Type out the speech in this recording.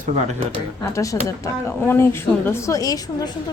28,000 টাকা। 28,000 টাকা, অনেক সুন্দর। সো এই সুন্দর সুন্দর।